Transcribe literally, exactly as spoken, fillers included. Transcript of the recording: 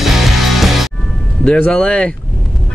There's L A.